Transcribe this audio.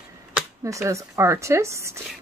This is Artist.